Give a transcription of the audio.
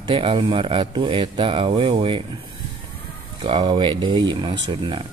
Teh almar'atu eta awewe, ke awewe deui maksudna.